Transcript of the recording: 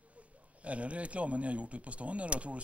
Är det reklamen ni har gjort ut på stan där då, tror du?